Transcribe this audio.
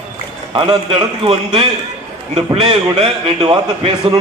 ஆனா இந்த இடத்துக்கு வந்து இந்த பிள்ளைய கூட ரெண்டு வார்த்தை பேசணும்.